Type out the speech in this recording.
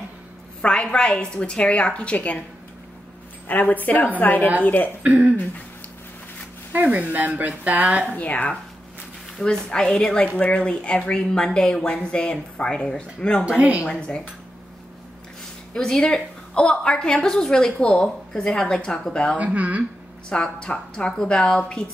Fried rice with teriyaki chicken. And I would sit outside and eat it. I remember that. Yeah. I ate it like literally every Monday, Wednesday, and Friday or something. No, Monday and Wednesday. It was either, oh, well, our campus was really cool because it had like Taco Bell. Taco Bell, pizza.